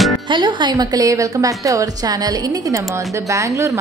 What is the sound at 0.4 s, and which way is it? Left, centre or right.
A woman's voice, right.